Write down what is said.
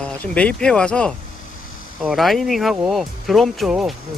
지금 매입해 와서 라이닝하고 드럼 쪽.